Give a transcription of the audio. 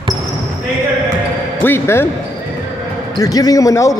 Wait, Ben. You're giving him an out.